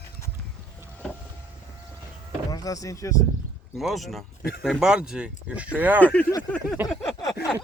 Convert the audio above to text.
Można zdjęcie? Można, jak najbardziej. Jeszcze jak.